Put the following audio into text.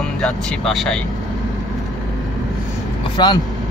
যাচ্ছি বাসায়। আফরান।